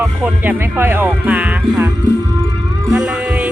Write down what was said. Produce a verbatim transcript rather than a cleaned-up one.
คนจะไม่ค่อยออกมาค่ะ ก็เลย